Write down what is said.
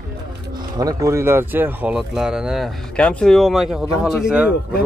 Mana ko'ringlarchi holatlarini. Kamchilik yo'qmi aka, xudo xohlasa? Yo'q.